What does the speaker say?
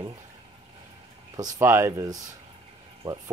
Plus 5 is, what,